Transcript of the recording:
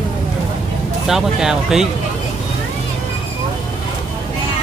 60k một ký.